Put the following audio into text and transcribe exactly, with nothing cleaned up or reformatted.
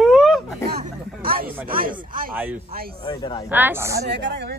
Ayush.